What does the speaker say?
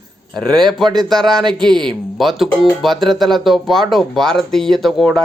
రేపటి తరానికి బతుకు భద్రతలతో పాటు భారతీయత కూడా.